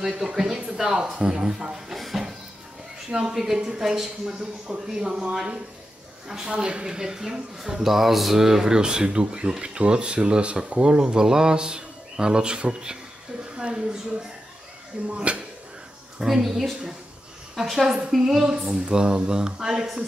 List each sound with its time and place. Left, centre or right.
0.2 s a man's voice: centre
2.0 s music: centre
3.3 s a man's voice: centre
6.2 s a man's voice: centre
13.6 s a sound: centre
15.1 s speech: right
16.2 s a man's voice: centre
18.9 s speech: right